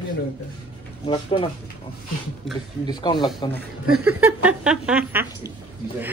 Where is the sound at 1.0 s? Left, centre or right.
Centre.